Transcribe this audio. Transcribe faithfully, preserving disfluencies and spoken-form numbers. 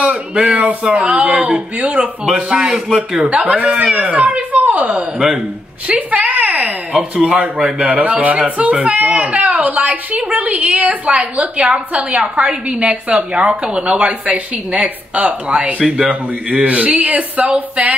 Man, I'm sorry, so baby. Beautiful. like, But she is looking that what you saying sorry for? Baby. She fine. I'm too hyped right now. That's why I no, she too have to say sorry. fine though. Like, she really is. Like, look, y'all, I'm telling y'all, Cardi B next up. Y'all don't care what nobody say. She next up. Like, she definitely is. She is so fine.